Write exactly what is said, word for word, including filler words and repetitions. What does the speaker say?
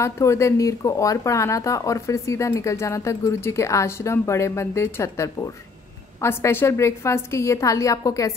थोड़ी देर नीर को और पढ़ाना था और फिर सीधा निकल जाना था गुरुजी के आश्रम बड़े मंदिर छतरपुर। और स्पेशल ब्रेकफास्ट की ये थाली आपको कैसी